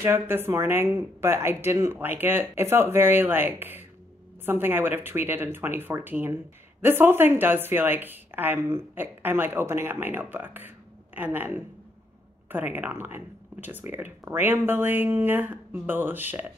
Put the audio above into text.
Joke this morning, but I didn't like it. It felt very like something I would have tweeted in 2014. This whole thing does feel like I'm like opening up my notebook and then putting it online, which is weird. Rambling bullshit.